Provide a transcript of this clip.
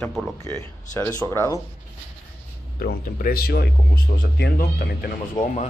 Por lo que sea de su agrado. Pregunten precio y con gusto los atiendo. También tenemos gomas.